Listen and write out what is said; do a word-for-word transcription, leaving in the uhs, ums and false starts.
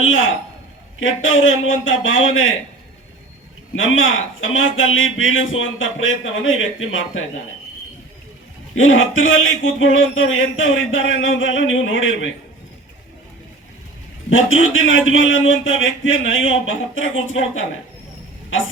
ಎಲ್ಲ ಕೆಟ್ಟವರು ಅನ್ನುವಂತ ಭಾವನೆ ನಮ್ಮ ಸಮಾಜದಲ್ಲಿ ಬೀಳಿಸುವಂತ ಪ್ರಯತ್ನವನ್ನ ಈ ವ್ಯಕ್ತಿ ಮಾಡ್ತಾ ಇದ್ದಾನೆ. ಇವನು ಹತ್ತಿರದಲ್ಲಿ ಕೂತ್ಕೊಳ್ಳುವಂತವ್ರು ಎಂತವ್ರು ಇದ್ದಾರೆ ಅನ್ನೋದೆಲ್ಲ ನೀವು ನೋಡಿರ್ಬೇಕು. ಬದ್ರುದ್ದೀನ್ ಅಜ್ಮಲ್ ಅನ್ನುವಂತ ವ್ಯಕ್ತಿಯನ್ನ ಇವ ಒಬ್ಬ ಹತ್ರ ಕೂತ್ಕೊಳ್ತಾನೆ.